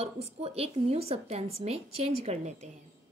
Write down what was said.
और उसको एक न्यू सब्सटेंस में चेंज कर लेते हैं।